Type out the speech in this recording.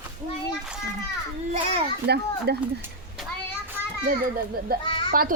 ദാ, ദാ, ദാ. ദാ, ദാ, ദാ, ദാ, ദാ. പാത്തു.